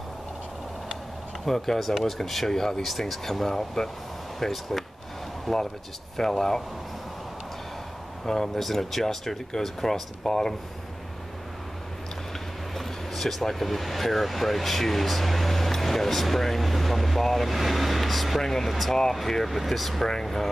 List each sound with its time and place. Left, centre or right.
1.4 s speech: centre
6.1 s speech: centre
8.5 s speech: centre
12.7 s speech: centre
18.7 s speech: centre